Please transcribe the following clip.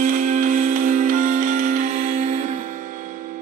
(no speech)